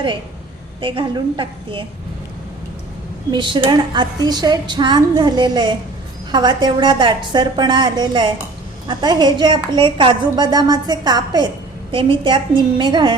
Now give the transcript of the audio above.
आहे ते घालून टाकते. मिश्रण अतिशय छान झालेलं आहे, हवा तेवढा दाटसरपणा आलेला आहे. आता हे जे आपले काजू बदामाचे काप आहेत ते मी त्यात निम्मे घालणार.